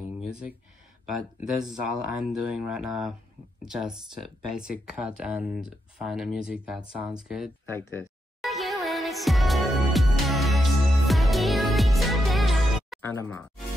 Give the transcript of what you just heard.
Music. But this is all I'm doing right now, just basic cut and find a music that sounds good, like this. And I'm out.